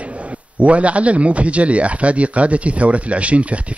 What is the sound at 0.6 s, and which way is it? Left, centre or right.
A man's voice, right.